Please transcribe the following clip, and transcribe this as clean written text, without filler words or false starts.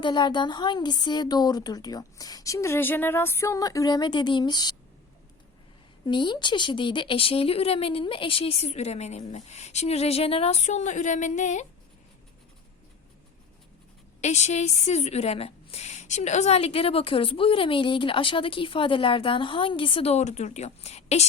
İfadelerden hangisi doğrudur diyor. Şimdi rejenerasyonla üreme dediğimiz neyin çeşidiydi? Eşeyli üremenin mi, eşeysiz üremenin mi? Şimdi rejenerasyonla üreme ne? Eşeysiz üreme. Şimdi özelliklere bakıyoruz. Bu üreme ile ilgili aşağıdaki ifadelerden hangisi doğrudur diyor.